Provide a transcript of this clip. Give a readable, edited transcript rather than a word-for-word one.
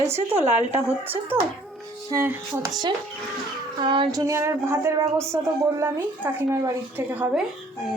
হয়েছে তো, লালটা হচ্ছে তো? হ্যাঁ হচ্ছে। আর জুনিয়রের ভাতের ব্যবস্থা তো বললামই, কাকিমার বাড়ির থেকে হবে।